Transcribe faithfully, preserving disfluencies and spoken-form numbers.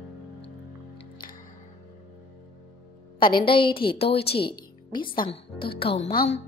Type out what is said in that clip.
Và đến đây thì tôi chỉ biết rằng tôi cầu mong.